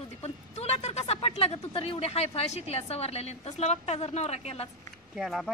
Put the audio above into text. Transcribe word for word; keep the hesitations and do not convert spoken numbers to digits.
दे, पण तुला तर कसा पटला ग? तू तर एवढे हाय फाय शिकल्या सवारलेले, तसला वक्ता जर नवरा केलाच. केला.